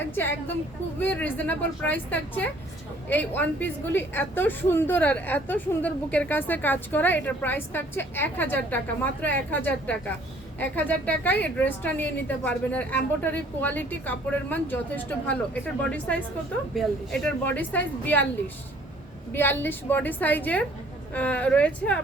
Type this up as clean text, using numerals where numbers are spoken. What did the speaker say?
থাকছে একদম খুবই রিজনেবল প্রাইস থাকছে। এই ওয়ান পিসগুলি এত সুন্দর আর এত সুন্দর বুকের কাছে কাজ করা, এটার প্রাইস থাকছে 1000 টাকা, মাত্র 1000 টাকা। 1000 টাকায় এই ড্রেসটা নিয়ে নিতে পারবেন। আর এমব্রয়ডারি কোয়ালিটি, কাপড়ের মান যথেষ্ট ভালো। এটার বডি সাইজ কত? 42। এটার body size 42, 42 body সাইজের রয়েছে।